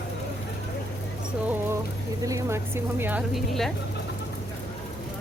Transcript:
So இதுலேயும் maximum யாரும் இல்லை.